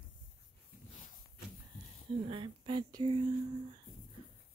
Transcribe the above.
In our bedroom.